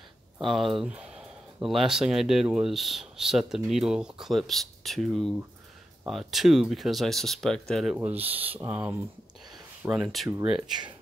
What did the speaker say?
The last thing I did was set the needle clips to 2 because I suspect that it was running too rich.